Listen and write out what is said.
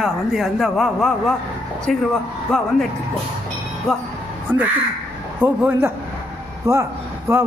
வந்து அந்த வா வா வா, சீக்கிரம் வா வா, வந்து எடுத்துட்டு போ, வா வந்து எடுத்துட்டு போ போ, இந்தா வா வா.